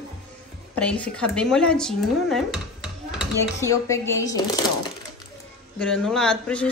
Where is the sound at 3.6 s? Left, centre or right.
Centre.